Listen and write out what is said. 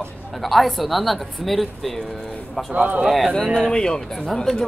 なんかアイスを何段か詰めるっていう場所があって、何でもいいよみたいな。何で。